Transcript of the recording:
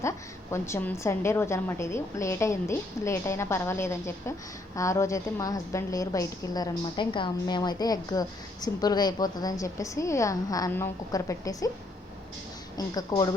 కొంచెం సండే రోజు అనమాట ఇది. లేట్ అయింది, లేట్ అయినా పర్వాలేదని చెప్పి ఆ రోజైతే మా హస్బెండ్ లేరు, బయటికి వెళ్ళారనమాట. ఇంకా మేమైతే ఎగ్ సింపుల్గా అయిపోతుందని చెప్పేసి అన్నం కుక్కర్ పెట్టేసి ఇంకా కోడి.